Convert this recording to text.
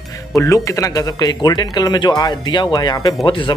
वो लुक कितना गजब का, गोल्डन कलर में जो दिया हुआ है यहाँ पे, बहुत ही।